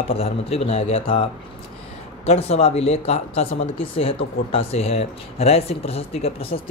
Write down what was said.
प्रधानमंत्री बनाया गया था। कर्णसभा अभिलेख का संबंध किससे है? तो कोटा से है। राय सिंह प्रशस्ति के प्रशस्ति